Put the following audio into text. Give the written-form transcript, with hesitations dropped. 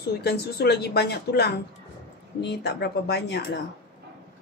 Ikan susu lagi banyak tulang. Ni tak berapa banyak lah.